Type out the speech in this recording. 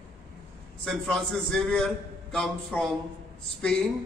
St. Francis Xavier comes from Spain.